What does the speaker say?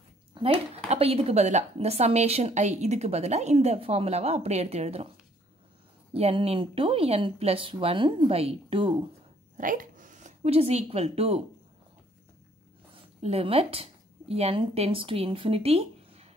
Right? அப்போ இதுக்கு பதிலாக இந்த சமேஷன் ஐ இதுக்கு பதிலாக இந்த ஃபார்முலாவை அப்படியே எடுத்து எழுதுகிறோம். N into n plus 1 by 2, right, which is equal to limit n tends to infinity.